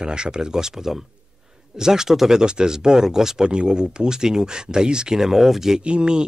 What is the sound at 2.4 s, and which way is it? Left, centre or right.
Speech, right.